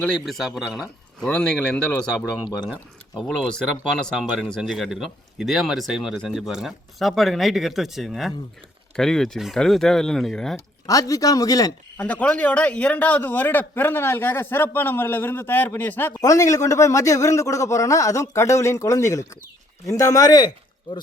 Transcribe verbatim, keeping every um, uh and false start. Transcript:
இப்படி சாப்பிட்றாங்கன்னா குழந்தைங்களை எந்த அளவு சாப்பிடுவாங்கன்னு பாருங்கள். அவ்வளோ சிறப்பான சாம்பார் எனக்கு செஞ்சு காட்டியிருக்கோம். இதே மாதிரி செய்முறை செஞ்சு பாருங்கள். சாப்பாடுக்கு நைட்டுக்கு எடுத்து வச்சுக்கோங்க. கழுவி வச்சுங்க. கழுவு தேவையில்லைன்னு நினைக்கிறேன். ஆத்விகா முகிலன் அந்த குழந்தையோட இரண்டாவது வருட பிறந்த நாளுக்காக சிறப்பான முறையில் விருந்து தயார் பண்ணியாச்சுன்னா குழந்தைங்களுக்கு கொண்டு போய் மதிய விருந்து கொடுக்க போறோம்னா அதுவும் கடவுளின் குழந்தைகளுக்கு. இந்த மாதிரி.